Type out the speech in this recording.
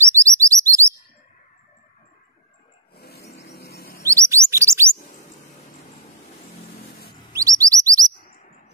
(no speech)